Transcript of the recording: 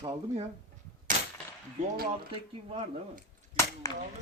Kaldı mı ya? Sol alttaki var değil mi?